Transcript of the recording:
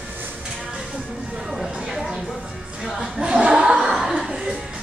没有啊。